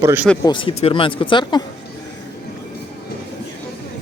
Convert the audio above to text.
Пройшли повз вхід в вірменську церкву.